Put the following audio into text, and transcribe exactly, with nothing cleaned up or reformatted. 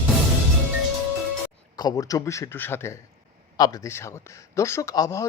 খবর চব্বিশ ইন্টুর সাথে আপনাদের স্বাগত। দর্শক, আবহাওয়া।